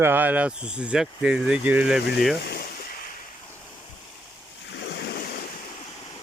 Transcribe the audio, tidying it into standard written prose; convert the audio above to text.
Hala su sıcak, denize girilebiliyor.